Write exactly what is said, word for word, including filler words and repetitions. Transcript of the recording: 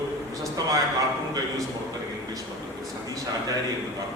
പ്രശസ്തമായ കാർട്ടൂൺ കഴിഞ്ഞ ദിവസം പുറത്തിറങ്ങി ഇംഗ്ലീഷ് പത്രത്തിൽ സതീഷ് ആചാര്യ എന്ന കാർട്ടൂൺ.